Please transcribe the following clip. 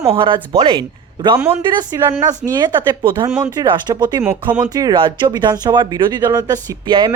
মহারাজ বলেন, রাম মন্দিরের শিলান্যাস নিয়ে তাতে প্রধানমন্ত্রী, রাষ্ট্রপতি, মুখ্যমন্ত্রী, রাজ্য বিধানসভার বিরোধী দলনেতা, সিপিআইএম।